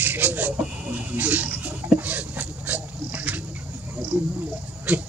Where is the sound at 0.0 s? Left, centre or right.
Right.